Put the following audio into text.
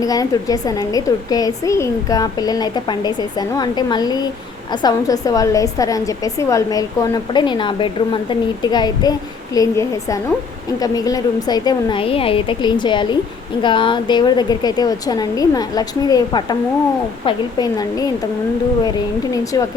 ముందుగానే తుడిచేసానండి. తుడిచేసి ఇంకా పిల్లల్ని అయితే పండేసేసాను. అంటే మళ్ళీ ఆ సౌండ్స్ వస్తే వాళ్ళు లేస్తారు అని చెప్పేసి వాళ్ళు మేల్కొన్నప్పుడే నేను ఆ బెడ్రూమ్ అంతా నీట్గా అయితే క్లీన్ చేసేసాను. ఇంకా మిగిలిన రూమ్స్ అయితే ఉన్నాయి, అవి అయితే క్లీన్ చేయాలి. ఇంకా దేవుడి దగ్గరికి అయితే వచ్చానండి. లక్ష్మీదేవి పటము పగిలిపోయిందండి. ఇంతకుముందు వేరే ఇంటి నుంచి ఒక